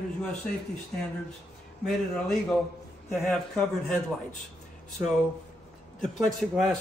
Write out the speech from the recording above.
U.S. safety standards made it illegal to have covered headlights. So the plexiglass